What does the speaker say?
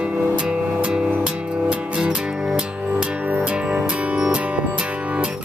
(no speech)